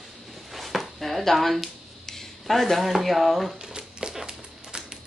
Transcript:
Hold on. Hold on, y'all.